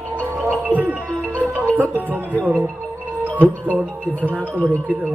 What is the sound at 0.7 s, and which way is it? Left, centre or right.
Music, right.